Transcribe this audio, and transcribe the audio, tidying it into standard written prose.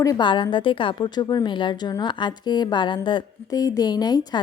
বারান্দাতে কাপড় চোপড় মেলার জন্য আজকে বারান্দাতেই দেই নাই।